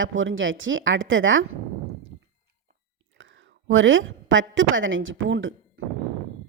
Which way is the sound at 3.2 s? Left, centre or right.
Right.